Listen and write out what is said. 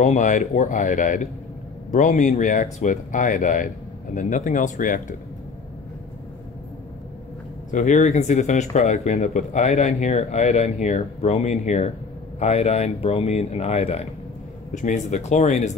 Bromide or iodide. Bromine reacts with iodide, and then nothing else reacted. So here we can see the finished product. We end up with iodine here, iodine here, bromine here, iodine, bromine, and iodine, which means that the chlorine is